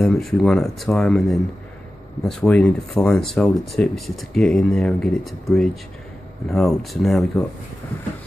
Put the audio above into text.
Telemetry one at a time, and then that's why you need a fine solder tip, is just to get in there and get it to bridge and hold. So now we've got